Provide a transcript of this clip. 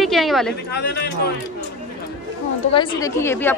क्या है ये वाले? हाँ तो गाइस देखिए ये भी।